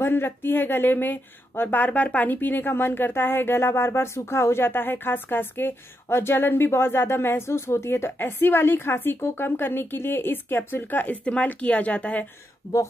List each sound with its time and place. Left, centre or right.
0.0 s speech: left